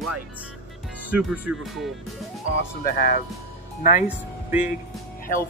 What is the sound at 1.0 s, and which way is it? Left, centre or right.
Speech, centre.